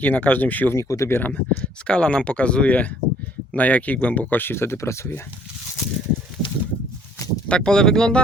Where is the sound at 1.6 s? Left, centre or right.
Centre.